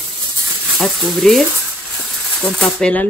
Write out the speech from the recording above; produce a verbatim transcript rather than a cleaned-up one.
A cubrir con papel aluminio.